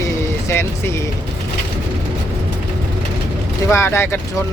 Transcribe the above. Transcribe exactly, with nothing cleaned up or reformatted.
แสนสี่ ที่ว่าได้กันชน